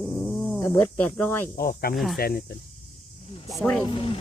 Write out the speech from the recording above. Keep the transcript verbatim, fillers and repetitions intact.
ก็เบิดแปดร้อย โอ้กำเงินแสนนี่ตัวนี้ บ่ได้